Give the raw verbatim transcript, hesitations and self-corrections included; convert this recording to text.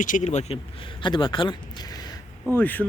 Bir çekil bakayım. Hadi bakalım. Oy şunu.